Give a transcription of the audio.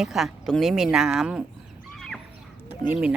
นี่ค่ะ ตรงนี้มีน้ำ ตรงนี้มี